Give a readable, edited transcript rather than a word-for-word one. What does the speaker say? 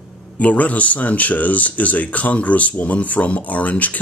Loretta Sanchez is a congresswoman from Orange